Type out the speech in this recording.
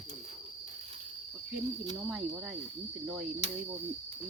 บักเพ็ญกินหน่อไม้บ่ได้ มันเป็นรอย มันเลยบ่มี